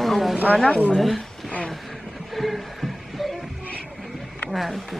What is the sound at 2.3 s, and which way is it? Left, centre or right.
Music, centre.